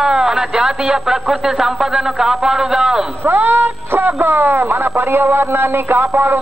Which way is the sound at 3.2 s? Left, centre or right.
Right.